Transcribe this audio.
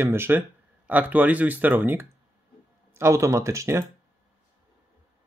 Myszy, aktualizuj sterownik automatycznie.